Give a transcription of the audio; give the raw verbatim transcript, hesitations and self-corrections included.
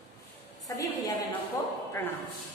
सभी भैया बहनों को प्रणाम।